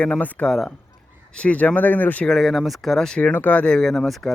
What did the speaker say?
ನಮಸ್ಕಾರ. ಶ್ರೀ ಜಮದಗ್ನಿ ಋಷಿಗಳಿಗೆ ನಮಸ್ಕಾರ. ಶ್ರೀ ರೇಣುಕಾದೇವಿಗೆ ನಮಸ್ಕಾರ.